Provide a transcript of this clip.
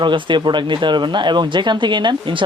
কাছ থেকে প্রোডাক্ট নিতে পারবেন না। এবং যেখান থেকেই নেন।